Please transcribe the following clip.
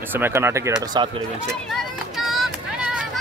इस समय कर्नाटक के राइडर साथ के लिए।